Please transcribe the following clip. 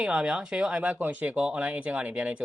င်္ဂလာများရွှေရော iPad ခွန်ရှေကော online agent ကနေပြန်လည်ကြို။